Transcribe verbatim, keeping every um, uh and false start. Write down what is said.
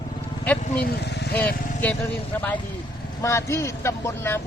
แอดมินเพจเจตรินสบายดี มาที่ตำบลนา